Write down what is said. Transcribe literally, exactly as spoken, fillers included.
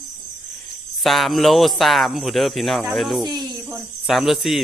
สามโลสามผู้เด้อพี่น้องเอ้ยลูก สี่คน สามโลสี่.